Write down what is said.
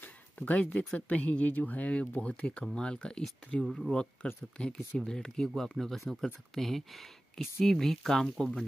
तो गाइस देख सकते हैं ये जो है बहुत ही कमाल का स्त्री वर्क कर सकते हैं, किसी भी लड़की को अपने बस में कर सकते हैं, किसी भी काम को बना।